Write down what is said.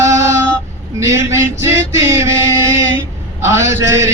నిర్మించితివి. ఆశ్చర్య.